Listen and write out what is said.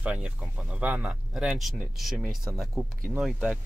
Fajnie wkomponowana, ręczny, 3 miejsca na kubki, no i tak.